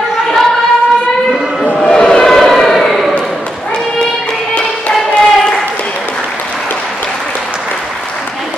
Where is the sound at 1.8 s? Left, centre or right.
Left.